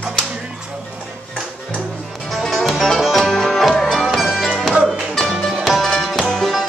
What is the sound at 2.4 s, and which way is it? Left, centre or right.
Music, centre.